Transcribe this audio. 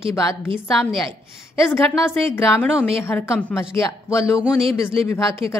की बात भी सामने आई। इस घटना से ग्रामीणों में हड़कंप मच गया व लोगों ने बिजली विभाग के।